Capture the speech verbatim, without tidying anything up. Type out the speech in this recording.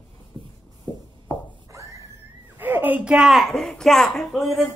Hey, cat! Cat! Look at this.